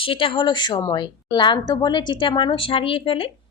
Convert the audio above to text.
সেটা হলো সময়। ক্লান্ত বলে যেটা মানুষ হারিয়ে ফেলে।